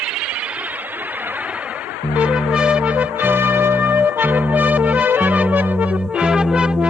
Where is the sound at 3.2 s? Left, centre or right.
Right.